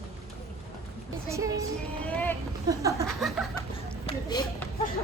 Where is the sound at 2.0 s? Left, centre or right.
Centre.